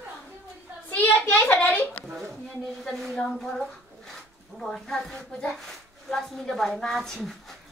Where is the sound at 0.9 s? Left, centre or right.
Left.